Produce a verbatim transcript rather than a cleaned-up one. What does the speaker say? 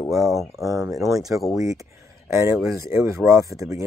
Well. Um, it only took a week, and it was it was rough at the beginning.